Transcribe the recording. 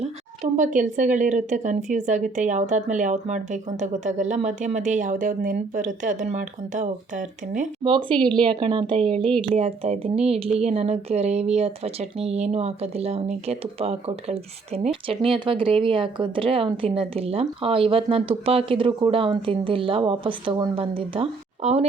ತುಂಬ ಕೆಲಸಗಳಿರುತ್ತೆ, ಕನ್ಫ್ಯೂಸ್ ಆಗುತ್ತೆ, ಯಾವುದಾದ್ಮೇಲೆ ಯಾವ್ದು ಮಾಡಬೇಕು ಅಂತ ಗೊತ್ತಾಗಲ್ಲ. ಮಧ್ಯೆ ಮಧ್ಯೆ ಯಾವ್ದ್ಯಾವ್ದು ನೆನಪು ಬರುತ್ತೆ ಅದನ್ನು ಮಾಡ್ಕೊತಾ ಹೋಗ್ತಾ ಇರ್ತೀನಿ. ಬಾಕ್ಸಿಗೆ ಇಡ್ಲಿ ಹಾಕೋಣ ಅಂತ ಹೇಳಿ ಇಡ್ಲಿ ಹಾಕ್ತಾ ಇದ್ದೀನಿ. ಇಡ್ಲಿಗೆ ನಾನು ಗ್ರೇವಿ ಅಥವಾ ಚಟ್ನಿ ಏನೂ ಹಾಕೋದಿಲ್ಲ, ಅವನಿಗೆ ತುಪ್ಪ ಹಾಕ್ಕೊಟ್ಟು ಕಳಿಸ್ತೀನಿ. ಚಟ್ನಿ ಅಥವಾ ಗ್ರೇವಿ ಹಾಕಿದ್ರೆ ಅವ್ನು ತಿನ್ನೋದಿಲ್ಲ. ಇವತ್ತು ನಾನು ತುಪ್ಪ ಹಾಕಿದ್ರು ಕೂಡ ಅವ್ನು ತಿಂದಿಲ್ಲ, ವಾಪಸ್ ತೊಗೊಂಡು ಬಂದಿದ್ದ ಅವನೇ.